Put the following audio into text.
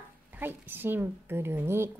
はい、シンプルに。